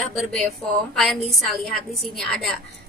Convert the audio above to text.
Berbefom. Kalian bisa lihat di sini ada.